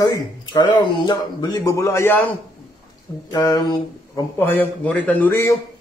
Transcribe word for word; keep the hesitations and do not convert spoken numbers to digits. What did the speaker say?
Kalau nak beli berbulu ayam, um, rempah ayam goreng tandoori.